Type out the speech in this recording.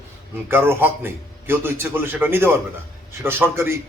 কারোর হক নেই, কেউ তো ইচ্ছে করলে সেটা নিতে পারবে না, সেটা সরকারি।